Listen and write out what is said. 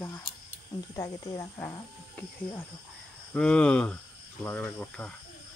Ranga ingkita gete ranga ranga kikhayo aro। लग रहा कोठा।